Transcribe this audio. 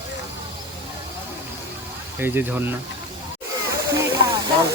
এই যে ঝর্ণা।